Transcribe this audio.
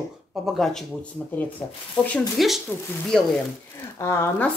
Побогаче будет смотреться. В общем, две штуки белые. На